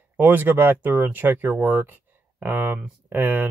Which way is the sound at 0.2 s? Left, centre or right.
Right.